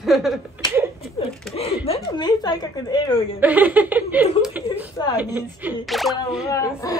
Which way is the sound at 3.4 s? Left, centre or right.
Centre.